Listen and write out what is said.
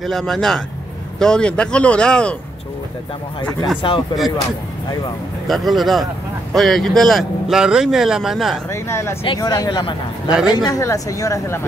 De la Maná. Todo bien, está colorado. Chuta, estamos ahí cansados, pero ahí vamos, ahí vamos. Está colorado. Oye, aquí está la reina de la Maná. La reina de las señoras de la Maná. La reina de las señoras de la Maná.